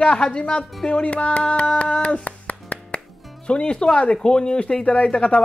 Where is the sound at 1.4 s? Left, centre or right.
Left.